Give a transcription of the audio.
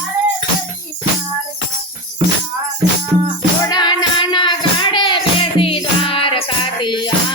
ઘોડાના ગાડે બેસી દ્વારકાથી.